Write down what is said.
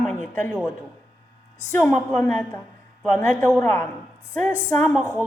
Та льоду. Сьома планета — планета Уран. Це сама холодна.